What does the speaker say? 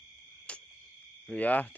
Ya.